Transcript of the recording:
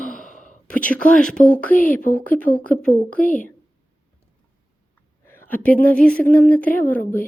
Почекаєш, пауки, пауки, пауки, пауки. А під навісик нам не треба робити.